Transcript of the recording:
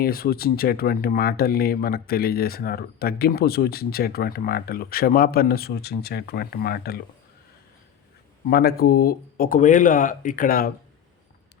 సూచించేటువంటి మాటల్ని మనకు తెలియజేసినారు. తగ్గింపు సూచించేటువంటి మాటలు, క్షమాపణ సూచించేటువంటి మాటలు. మనకు ఒకవేళ ఇక్కడ